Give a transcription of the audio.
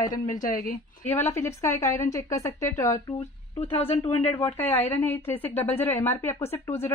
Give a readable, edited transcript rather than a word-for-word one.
Iron मिल जाएगी। ये वाला फिलिप्स का एक आयरन चेक कर सकते हैं, 2200 वॉट का आयरन है, 3600 MRP, आपको सिर्फ 20।